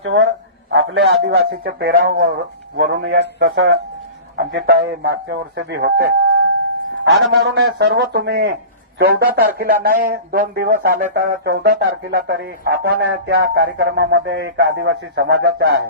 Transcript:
वर आपले आदिवासीचे पेहराव वरून या तसं आमचे ताई मागच्या वर्षी बी होते. आणि म्हणून हे सर्व तुम्ही 14 तारखेला नाही, 2 दिवस आले तर 14 तारखेला तरी आपण त्या कार्यक्रमामध्ये एक आदिवासी समाजाचा आहे.